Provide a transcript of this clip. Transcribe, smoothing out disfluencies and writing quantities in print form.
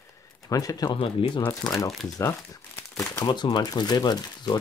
Ich meine, ich hätte ja auch mal gelesen und hat es mir einer auch gesagt, dass Amazon manchmal selber